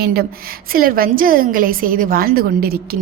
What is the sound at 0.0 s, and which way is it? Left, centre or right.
A woman's voice, right.